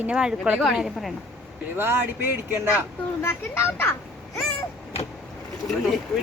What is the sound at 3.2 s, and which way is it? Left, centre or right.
Speech, left.